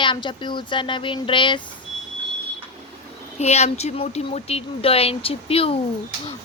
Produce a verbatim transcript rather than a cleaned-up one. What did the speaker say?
आमच्या पिहूचा नवीन ड्रेस. ही आमची मोठी मोठी डोळ्यांची पिऊ.